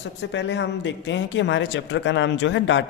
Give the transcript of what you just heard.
सबसे पहले हम देखते हैं कि हमारे चैप्टर का नाम जो है डाटा।